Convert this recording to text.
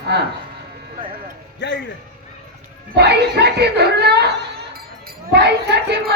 हा. बाईसाठी धरणं, बाईसाठी.